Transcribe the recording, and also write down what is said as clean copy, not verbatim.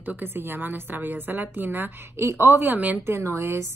Que se llama Nuestra Belleza Latina y obviamente no es.